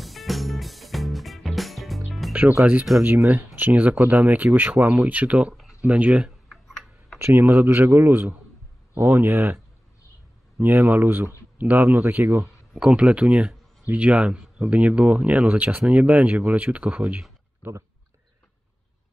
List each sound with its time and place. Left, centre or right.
0.0 s music: centre
2.6 s speech: right
5.5 s a sound: centre
5.8 s speech: right
6.2 s tick-tock: centre
7.2 s speech: right
10.6 s speech: right
12.8 s speech: centre